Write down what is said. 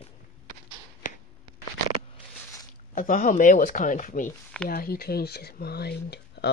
I thought Haumea was coming for me. Yeah, he changed his mind.